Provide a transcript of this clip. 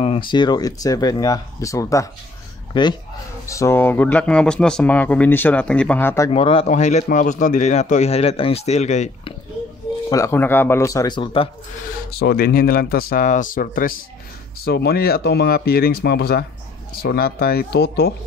087 nga resulta. Okay? So good luck mga boss no sa mga kombinasyon atong ipanghatag. Moro na atong highlight mga boss no, dili na to i-highlight ang STL kay wala ko nakabalo sa resulta. So dinhin na lang ta sa Swertres. So mo ni atong mga pairings mga boss ha. So natay Toto.